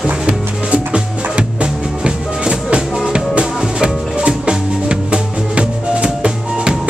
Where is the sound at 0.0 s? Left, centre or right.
Right.